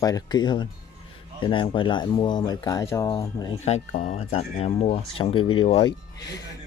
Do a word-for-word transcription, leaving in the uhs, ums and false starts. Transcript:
Quay được kỹ hơn. Thế này em quay lại mua mấy cái cho mấy anh khách có dặn em mua trong cái video ấy.